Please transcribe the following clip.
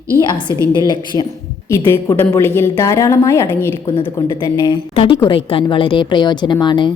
ഈ ആസിഡിന്റെ ലക്ഷ്യം. ഇത് കുടംപുളിയിൽ ധാരാളമായി അടങ്ങിയിരിക്കുന്നത് കൊണ്ട് തന്നെ തടി കുറയ്ക്കാൻ വളരെ പ്രയോജനമാണ്.